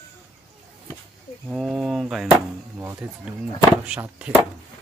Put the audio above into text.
Ô, cái nó vào thế thì đúng là sát thế.